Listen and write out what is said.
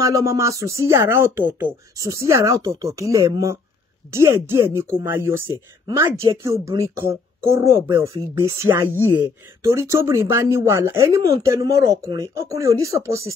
Lọ máa sùn sí yàrá ọ̀tọ̀ọ̀tọ̀, sùn sí yàrá ọ̀tọ̀ọ̀tọ̀ kílẹ̀ mọ́. Díẹ̀díẹ̀ ni kò máa yọsẹ̀. Má jẹ́ kí obìnrin kan kó rọ̀ ọ̀bẹ òfin ìgbésí ayé ẹ̀, torí tóbìnrin bá ní wàhálà ẹni mò ń tẹnu mọ́rọ̀ ọkùnrin, ọkùnrin ò ní support.